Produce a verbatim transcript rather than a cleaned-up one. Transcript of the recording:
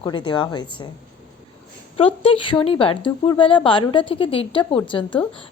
করে দেওয়া হয়েছে। প্রত্যেক শনিবার দুপুরবেলা বারোটা থেকে দেড়টা পর্যন্ত।